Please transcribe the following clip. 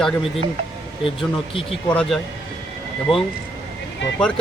আগামী দিন এর জন্য কি কি করা যায় এবং প্রপার।